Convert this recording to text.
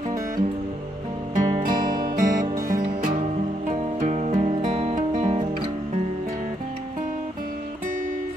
(no speech)